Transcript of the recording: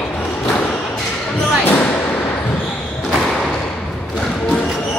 From the right.